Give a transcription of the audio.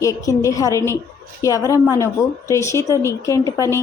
ఎక్కింది హరిణి. ఎవరమ్మా నువ్వు? రిషితో నీకేంటి పని?